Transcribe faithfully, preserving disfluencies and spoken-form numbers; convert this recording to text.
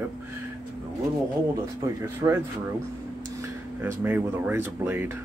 The little hole to put your thread through is made with a razor blade.